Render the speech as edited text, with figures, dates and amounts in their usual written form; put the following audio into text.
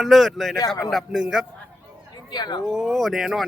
เลิศเลยนะครับ อันดับหนึ่งครับ โอ้แน่นอน